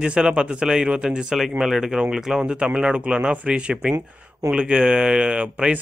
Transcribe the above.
5 சேலை, 10 சேலை, 25 சேலைக்கு மேலே எடுக்கிறவங்களுக்குலாம் வந்து தமிழ்நாடுக்குள்ளனா ஃப்ரீ ஷிப்பிங். உங்களுக்கு ப்ரைஸ்.